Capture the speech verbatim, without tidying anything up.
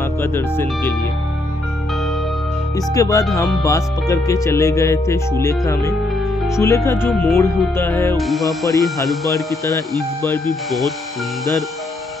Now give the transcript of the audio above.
का दर्शन के लिए। इसके बाद हम बस पकड़ के चले गए थे सुलेखा में। सुलेखा जो मोड़ होता है वहाँ पर ही हर बार की तरह इस बार भी बहुत सुंदर।